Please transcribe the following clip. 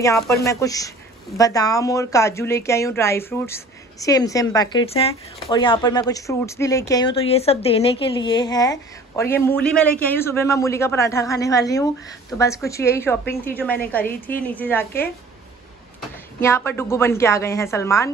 यहाँ पर मैं कुछ बादाम और काजू लेके आई हूँ, dry fruits same same packets हैं। और यहाँ पर मैं कुछ फ्रूट्स भी लेके आई हूँ, तो ये सब देने के लिए है। और ये मूली मैं लेके आई हूँ, सुबह मैं मूली का पराठा खाने वाली हूँ। तो बस कुछ यही शॉपिंग थी जो मैंने करी थी नीचे जाके। यहाँ पर डुग्गू बन के आ गए हैं सलमान।